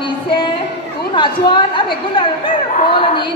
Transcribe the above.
Ni se tunah chuan a regular ber pawl a ni.